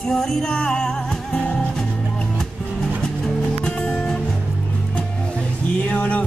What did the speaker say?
Fiorirà. Io lo